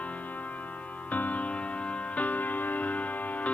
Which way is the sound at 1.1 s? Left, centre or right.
Left.